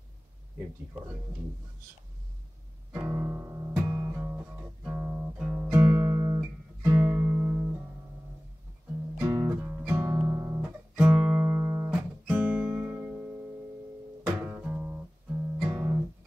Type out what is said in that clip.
Empty Hearted Blues.